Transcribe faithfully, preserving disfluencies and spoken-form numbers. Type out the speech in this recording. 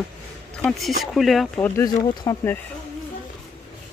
trente-six couleurs pour deux euros trente-neuf.